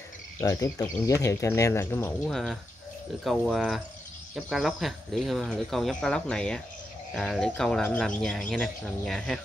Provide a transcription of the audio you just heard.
Rồi tiếp tục giới thiệu cho anh em là cái mẫu lưỡi câu nhấp cá lóc ha. Lưỡi câu nhấp cá lóc này á, lưỡi câu là em làm nhà nha nè, làm nhà ha.